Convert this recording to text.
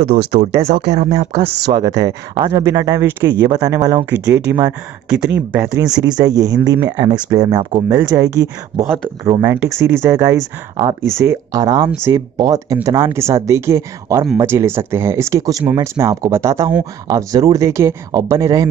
तो दोस्तों डेज़ो कैरा में आपका स्वागत है। आज मैं बिना टाइम वेस्ट के ये बताने वाला हूँ कि डे ड्रीमर कितनी बेहतरीन सीरीज़ है। ये हिंदी में MX player में आपको मिल जाएगी। बहुत रोमांटिक सीरीज़ है गाइज, आप इसे आराम से बहुत इम्तिनान के साथ देखिए और मज़े ले सकते हैं। इसके कुछ मोमेंट्स मैं आपको बताता हूँ, आप ज़रूर देखें और बने रहें।